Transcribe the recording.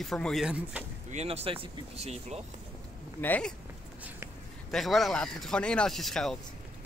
Vermoeiend. Doe je nog steeds die piepjes in je vlog? Nee? Tegenwoordig laat ik het gewoon in als je scheldt.